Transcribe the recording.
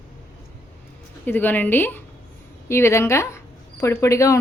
ఇదిగోనండి, ఈ విధంగా పొడి పొడిగా.